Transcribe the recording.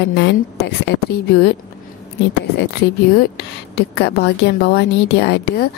Kanan, text attribute. Ni text attribute. Dekat bahagian bawah ni dia ada.